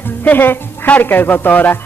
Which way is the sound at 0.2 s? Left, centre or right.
Left.